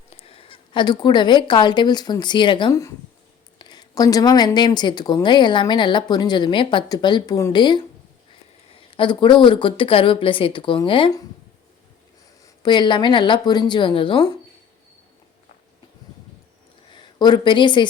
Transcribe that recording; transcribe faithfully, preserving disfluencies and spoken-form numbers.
அது கூடவே கால் table spoon சீரகம், கொஞ்சமாக வெந்தயம் சேர்த்துக்கோங்க. எல்லாமே நல்லா பொரிஞ்சதுமே பத்து பல் பூண்டு, அது கூட ஒரு கொத்து கருவேப்பிலை சேர்த்துக்கோங்க. இப்போ எல்லாமே நல்லா பொரிஞ்சு வந்ததும் ஒரு பெரிய சைஸ்.